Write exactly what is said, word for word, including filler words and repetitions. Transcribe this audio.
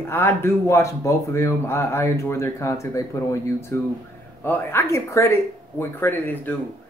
I do watch both of them. I, I enjoy their content they put on YouTube. Uh, I give credit when credit is due.